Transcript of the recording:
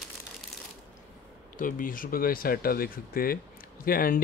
तो 20 रुपये का सेट आप देख सकते हैं। इसके एंडिंग।